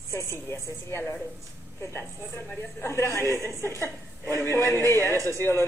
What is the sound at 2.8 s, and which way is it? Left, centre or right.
A woman's voice, left.